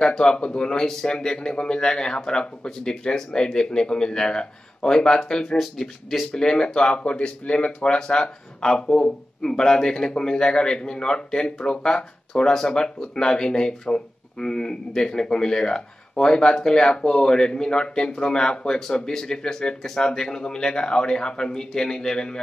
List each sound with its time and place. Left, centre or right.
0.0 s speech: centre